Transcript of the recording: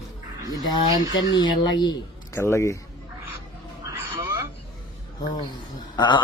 এটা আনতে নিয়ে লাগি। কেন লাগে? ও।